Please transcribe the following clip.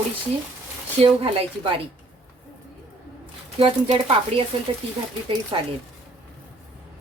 थोडीशी शेव घालायची बारीक, किंवा तुमच्याकडे पापडी असेल तर ती घातली तरी चालेल.